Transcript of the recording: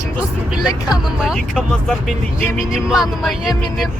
Dostum bile kanıma. Yıkamazlar beni yemin imanıma yeminim.